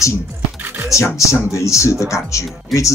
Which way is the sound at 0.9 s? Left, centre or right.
Left.